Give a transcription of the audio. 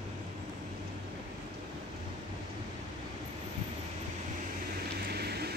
(no speech)